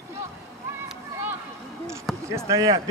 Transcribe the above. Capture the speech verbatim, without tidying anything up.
Все стоят.